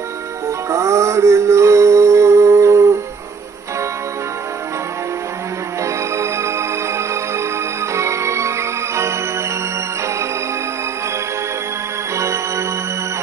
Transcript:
Pukarilo.